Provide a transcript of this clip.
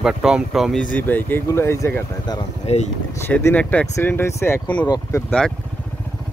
বা টমটম, easy bike, এগুলো এই জায়গাটায় দাঁড়ানো। এই সেদিন একটা অ্যাক্সিডেন্ট হয়েছে, এখনো রক্তের দাগ।